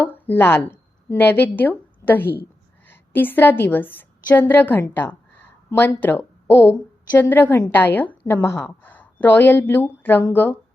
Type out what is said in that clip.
लाल. नैवेद्य दही. तिसरा दिवस चंद्रघंटा. मंत्र ओम चंद्रघंटाय नमहा. रॉयल ब्लू रंग.